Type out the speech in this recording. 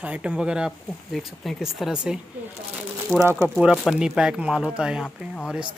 Item वगैरह आपको देख सकते हैं किस तरह से पूरा का पूरा पन्नी पैक माल होता है यहाँ पे। और इस